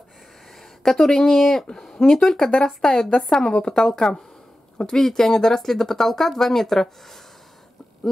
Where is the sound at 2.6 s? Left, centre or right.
Centre.